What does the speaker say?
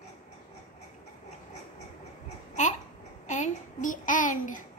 And the end.